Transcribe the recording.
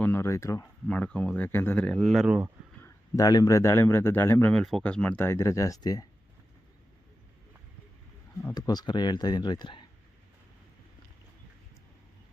ಅನ್ನೋ ರೈತರು ಮಾಡ್ಕೊಬೋದು. ಯಾಕೆಂತಂದರೆ ಎಲ್ಲರೂ ದಾಳಿಂಬ್ರೆ ದಾಳಿಂಬ್ರೆ ಅಂತ ದಾಳಿಂಬ್ರೆ ಮೇಲೆ ಫೋಕಸ್ ಮಾಡ್ತಾ ಇದ್ದೀರ ಜಾಸ್ತಿ. ಅದಕ್ಕೋಸ್ಕರ ಹೇಳ್ತಾ ಇದ್ದೀನಿ ರೈತರೆ.